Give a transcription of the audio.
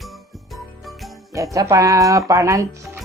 याच्या पानां.